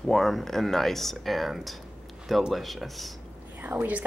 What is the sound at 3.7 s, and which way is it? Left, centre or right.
Speech, right.